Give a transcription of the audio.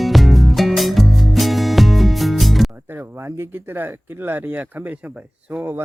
અત્યારે વાગી કેટલા કેટલા રહ્યા ખબર છે ભાઈ? 100.